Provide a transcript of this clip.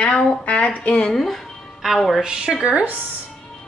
Now add in our sugars.